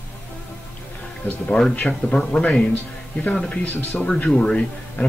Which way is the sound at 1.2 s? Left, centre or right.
Left.